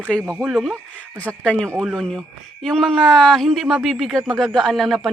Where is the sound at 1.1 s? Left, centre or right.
Centre.